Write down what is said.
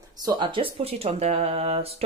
So I've just put it on the stove.